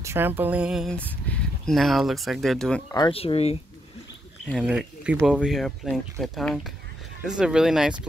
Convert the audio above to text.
Trampolines. Now it looks like they're doing archery, and the people over here are playing petanque. This is a really nice